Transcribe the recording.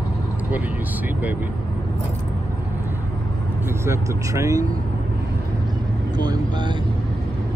What do you see, baby? Is that the train going by?